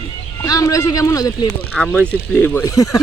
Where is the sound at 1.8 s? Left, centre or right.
Centre.